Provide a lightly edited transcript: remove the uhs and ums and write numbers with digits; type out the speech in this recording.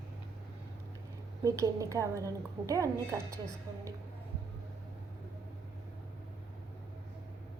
మీకు ఎన్ని కావాలనుకుంటే అన్నీ కట్ చేసుకోండి.